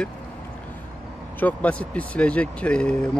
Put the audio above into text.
Çok basit bir silecek.